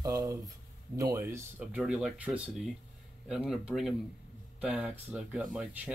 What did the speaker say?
Of noise, of dirty electricity, and I'm going to bring them back so that I've got my channel.